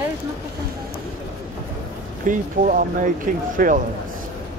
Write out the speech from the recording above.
People are making films.